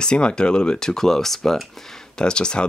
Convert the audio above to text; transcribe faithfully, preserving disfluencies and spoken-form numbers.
They seem like they're a little bit too close, but that's just how